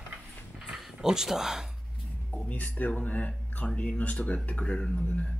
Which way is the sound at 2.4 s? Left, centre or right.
Left.